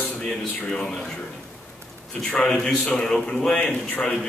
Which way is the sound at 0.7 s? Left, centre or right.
Centre.